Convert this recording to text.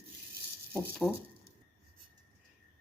ಉಪ್ಪು.